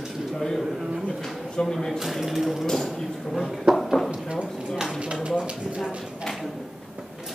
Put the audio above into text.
Should tell you, if somebody makes an illegal move, it keeps going, it counts, is that what you're talking about?